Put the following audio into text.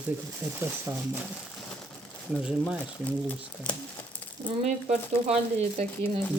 Это самое. Нажимаешь, він лускає. Ну, ми в Португалії такі не.